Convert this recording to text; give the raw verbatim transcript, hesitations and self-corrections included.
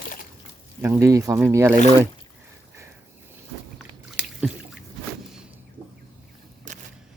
ยังดีฟ้าไม่มีอะไรเลย